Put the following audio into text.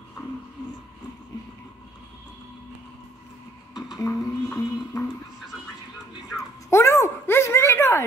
Oh no! This minute.